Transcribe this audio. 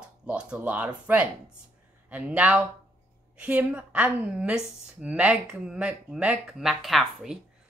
Lost a lot of friends. And now him and Miss Meg McCaffrey.